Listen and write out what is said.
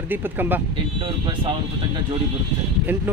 ದೀಪದ ಕಂಬ? 800 ರೂಪಾಯಿ, 1000 ರೂಪಾಯಿ ತನಕ ಜೋಡಿ ಬರುತ್ತೆ. 800.